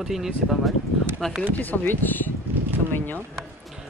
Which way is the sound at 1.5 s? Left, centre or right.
Left.